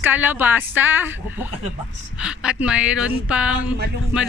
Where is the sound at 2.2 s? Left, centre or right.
Centre.